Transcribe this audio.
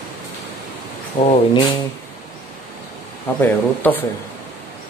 Oh, ini apa ya, Rutov ya.